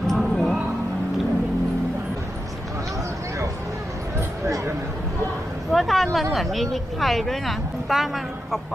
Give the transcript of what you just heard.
รสชาติมันเหมือนมีพริกไทยด้วยนะแป้งมันก